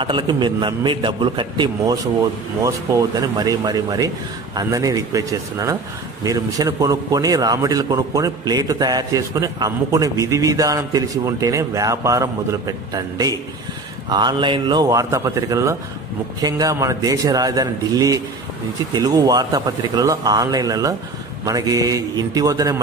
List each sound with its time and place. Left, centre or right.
0.0 s a man's voice: centre